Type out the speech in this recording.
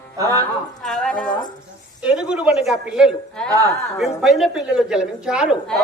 ఏనుగులు అనగా పిల్లలు, వింపైన పిల్లలు జన్మించారు.